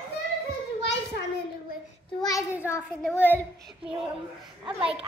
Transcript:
The light's on in the room. The light is off in the room. I'm like,